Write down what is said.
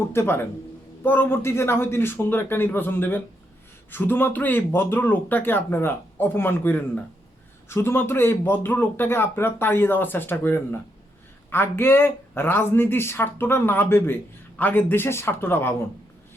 করতে পারেন, পরবর্তীতে না হয় তিনি সুন্দর একটা নির্বাচন দেবেন। শুধুমাত্র এই ভদ্র লোকটাকে আপনারা অপমান করেন না, শুধুমাত্র এই ভদ্র লোকটাকে আপনারা তাড়িয়ে দেওয়ার চেষ্টা করেন না। আগে রাজনীতির স্বার্থটা না ভেবে আগে দেশের স্বার্থটা ভাবুন।